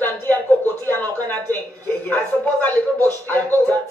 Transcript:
Tea and cocoa tea and all kind of thing. Yeah. I suppose a little bush tea and go.